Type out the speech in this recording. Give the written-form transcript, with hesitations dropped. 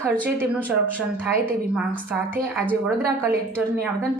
ખર્ચે તેમનું સંરક્ષણ થાય તેવી માંગ સાથે આજે વડોદરા કલેક્ટરને આવેદન.